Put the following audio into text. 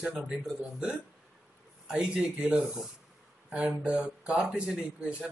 அப்படின்றது வந்து ஐஜேகேல இருக்கும். And Cartesian equation.